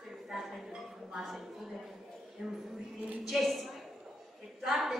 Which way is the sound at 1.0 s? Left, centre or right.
Centre.